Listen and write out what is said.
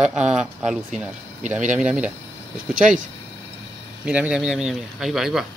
A alucinar. Mira, mira, mira, mira. ¿Escucháis? Mira, mira, mira, mira, mira. Ahí va, ahí va.